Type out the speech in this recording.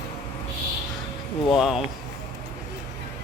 Wow.